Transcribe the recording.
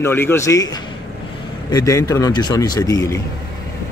Lì così, e dentro non ci sono i sedili.